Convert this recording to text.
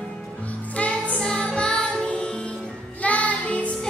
ხელსაბამი ლალის.